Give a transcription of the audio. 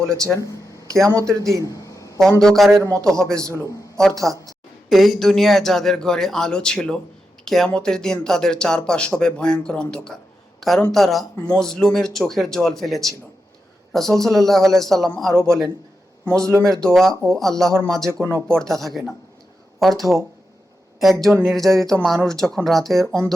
বলেছেন, কিয়ামতের দিন অন্ধকারের মতো হবে জুলুম। অর্থাৎ এই দুনিয়ায় যাদের ঘরে আলো ছিল, কেয়ামতের দিন তাদের চারপাশ হবে ভয়ঙ্কর অন্ধকার, কারণ তারা মজলুমের চোখের জল ফেলেছিল। রাসূল সাল্লাল্লাহু আলাইহি সাল্লাম আরও বলেন, মজলুমের দোয়া ও আল্লাহর মাঝে কোনো পর্দা থাকে না। অর্থ, একজন নির্যাতিত মানুষ যখন রাতের অন্ধ।